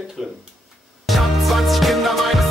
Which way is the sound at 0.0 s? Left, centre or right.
Centre.